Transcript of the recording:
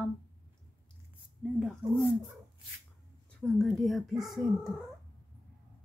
Ini udah kenyang, juga nggak dihabisin tuh.